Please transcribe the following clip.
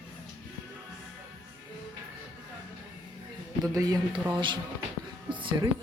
Додає антуражу. Сіри.